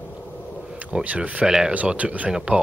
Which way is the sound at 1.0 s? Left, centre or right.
Right.